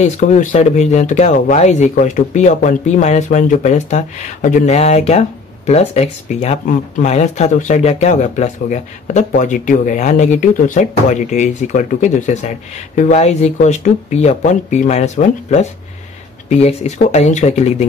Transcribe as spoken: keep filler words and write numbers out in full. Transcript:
इसको भी उस साइड भेज देना, तो क्या होगा y is equal to p upon p minus one जो पहले था और जो नया है क्या plus x P, यहाँ माइनस था तो उस साइड क्या हो गया प्लस हो गया, मतलब पॉजिटिव हो गया, यहाँ नेगेटिव तो उस side positive is equal to के दूसरे साइड। फिर y is equal to p upon p minus one plus p x, इसको अरेंज करके लिख देंगे।